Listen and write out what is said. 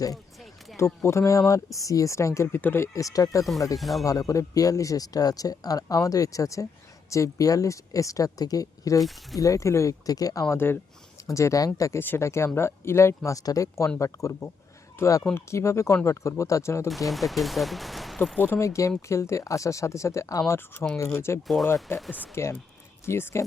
তো প্রথমে আমার সিএস র্যাঙ্কের ভিতরে স্টারটা তোমরা দেখে নাও ভালো করে, 42 স্টার আছে। আর আমাদের ইচ্ছা আছে যে 42 স্টার থেকে heroic, elite heroic থেকে আমাদের যে র্যাঙ্কটাকে সেটাকে আমরা ইলাইট মাস্টারে কনভার্ট করব। তো এখন কিভাবে কনভার্ট করব তার জন্য তো গেমটা খেলতে হবে। তো প্রথমে গেম খেলতে আসার সাথে সাথে আমার সঙ্গে হয়েছে বড় একটা স্ক্যাম। কী স্ক্যাম?